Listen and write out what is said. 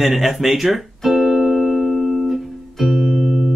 Then an F major.